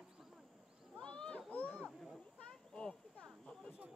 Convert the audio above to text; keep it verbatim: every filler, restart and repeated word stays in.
お。